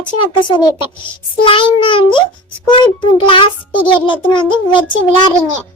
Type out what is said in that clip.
வைக்க சொல்லியிருப்பேன். ஸ்லைம் வந்து ஸ்கூல் கிளாஸ் பீரியட்ல எடுத்துன்னு வந்து வச்சு விளையாடுறீங்க.